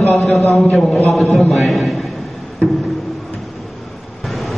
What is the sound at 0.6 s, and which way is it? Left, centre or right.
Speech, left.